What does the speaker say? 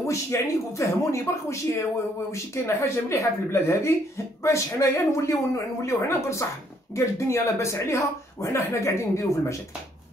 واش يعني فهموني برك واش كاينه حاجة مليحة في البلاد هذه باش حنايا نوليو حنا نقول صح، قال الدنيا لاباس عليها وحنا قاعدين نديرو في المشاكل.